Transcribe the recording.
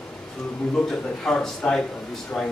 We looked at the current state of the Australian